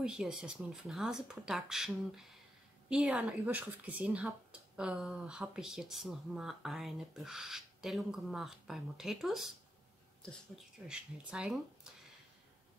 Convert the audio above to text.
Hier ist Jasmin von Hase Production. Wie ihr an der Überschrift gesehen habt, habe ich jetzt nochmal eine Bestellung gemacht bei Motatos. Das wollte ich euch schnell zeigen.